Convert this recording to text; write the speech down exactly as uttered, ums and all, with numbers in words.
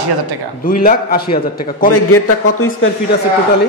আশি হাজার টাকা। দুই লাখ আশি হাজার টাকা। করে গেটটা কত স্কোয়ার ফিট আছে টোটালি?